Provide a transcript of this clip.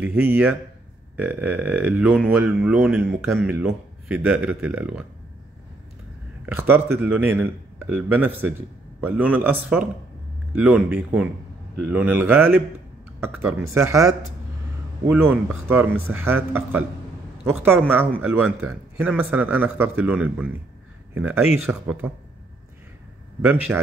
هي اللون واللون المكمل له في دائرة الألوان. اخترت اللونين البنفسجي واللون الأصفر، لون بيكون اللون الغالب أكتر مساحات، ولون بختار مساحات أقل، واختار معهم ألوان تاني. هنا مثلا أنا اخترت اللون البني، هنا أي شخبطة بمشي.